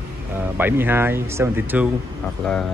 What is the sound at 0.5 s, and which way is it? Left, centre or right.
Speech, centre.